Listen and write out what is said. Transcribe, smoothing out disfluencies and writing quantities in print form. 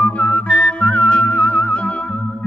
(no speech)